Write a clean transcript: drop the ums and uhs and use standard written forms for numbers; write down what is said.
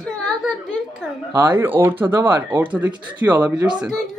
Kenarda bir tane. Hayır, ortada var. Ortadaki tutuyor, alabilirsin.